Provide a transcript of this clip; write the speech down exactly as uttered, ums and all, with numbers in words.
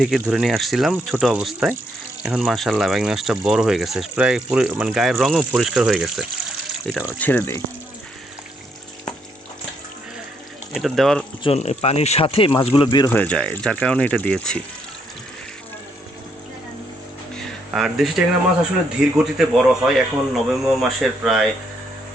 থেকে ধরে নিয়ে আসছিলাম ছোট অবস্থায়। এখন মাশাআল্লাহ বাইং মাছটা বড় হয়ে গেছে, প্রায় পুরো মানে গায়ের রঙও পরিষ্কার হয়ে গেছে। এটা আবার ছেড়ে দেই। এটা দেওয়ার জন্য পানির সাথে মাছগুলো বের হয়ে যায়, যার কারণে এটা দিয়েছি। আর দেশি ট্যাংরা মাছ আসলে ধীর গতিতে বড় হয়। এখন নভেম্বর মাসের প্রায়